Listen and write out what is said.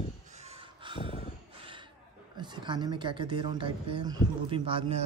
ऐसे खाने में क्या क्या दे रहा हूँ डाइट पे वो भी बाद में।